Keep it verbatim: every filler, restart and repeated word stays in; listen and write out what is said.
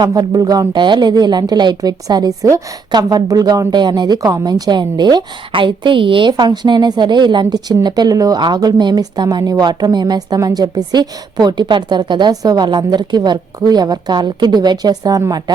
కంఫర్టబుల్గా ఉంటాయా లేదా ఇలాంటి లైట్ వెయిట్ శారీస్ కంఫర్టబుల్గా ఉంటాయా అనేది కామెంట్ చేయండి. అయితే ఏ ఫంక్షన్ అయినా సరే ఇలాంటి చిన్నపిల్లలు ఆకులు మేమిస్తామని, వాటర్ మేమేస్తామని చెప్పేసి పోటీ పడతారు కదా. సో వాళ్ళందరికీ వర్క్ ఎవరి కాళ్ళకి డివైడ్ చేస్తాం అనమాట.